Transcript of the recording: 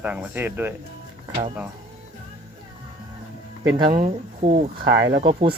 ต่างประเทศด้วย ครับ เนาะ เป็นทั้งผู้ขายแล้วก็ผู้